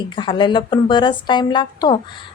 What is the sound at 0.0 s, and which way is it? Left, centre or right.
Speech, left.